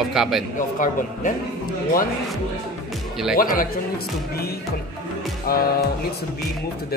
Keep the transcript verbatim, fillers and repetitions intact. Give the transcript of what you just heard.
Of carbon. Of carbon. Then one Electron. One electron needs to be con- uh, needs to be moved to the.